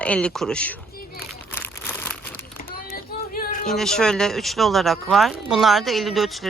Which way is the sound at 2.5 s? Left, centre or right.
Left.